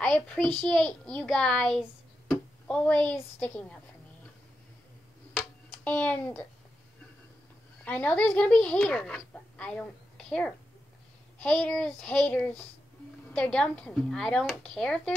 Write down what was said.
I appreciate you guys always sticking up for me. And I know there's going to be haters, but I don't care. Haters, haters, they're dumb to me. I don't care if they're